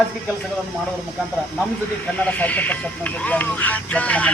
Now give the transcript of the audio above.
ಸಾಮಾಜಿಕ ಕೆಲಸಗಳನ್ನು ಮಾಡೋದ್ರ ಮುಖಾಂತರ ನಮ್ಮ ಜೊತೆ ಕನ್ನಡ ಸಾಹಿತ್ಯ ಪರಿಷತ್ನ ಜೊತೆಯಾಗಲಿ ಮತ್ತು ನಮ್ಮ.